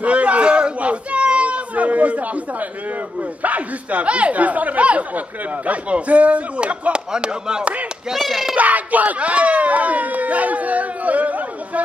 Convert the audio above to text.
On your mark. Get set.